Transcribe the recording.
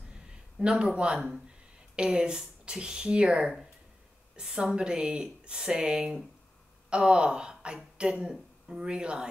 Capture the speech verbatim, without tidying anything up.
Number one is to hear somebody saying, oh, I didn't realize.